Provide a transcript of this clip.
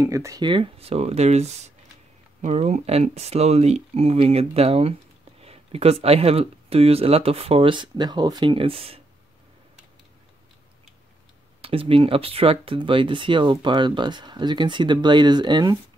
It here, so there is more room, and slowly moving it down, because I have to use a lot of force. The whole thing is being obstructed by this yellow part, but as you can see, the blade is in.